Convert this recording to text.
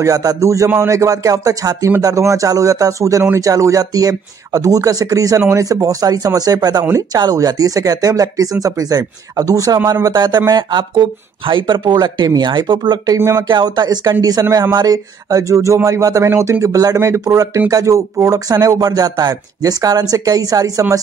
हो जाता है। दूध जमा होने के बाद क्या होता है, छाती में दर्द होना चालू हो जाता है, सूजन होनी चालू हो जाती है और दूध का सिक्रीशन होने से बहुत सारी समस्याएं पैदा होनी चालू हो जाती है। इसे कहते हैं लैक्टेशन सप्रेशन। अब दूसरा हमारे बताया था मैं आपको हाइपर प्रोलैक्टेमिया। हाइपर प्रोलैक्टेमिया में क्या होता है, इस कंडीशन में हमारे जो हमारी माता बहनें होती हैं उनके ब्लड में जो प्रोलैक्टिन का जो प्रोडक्शन है वो बढ़ जाता है, जिस कारण से कई सारी समस्या।